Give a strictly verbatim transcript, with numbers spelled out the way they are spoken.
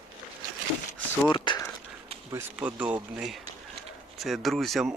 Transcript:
Сорт безподобний. Це друзям.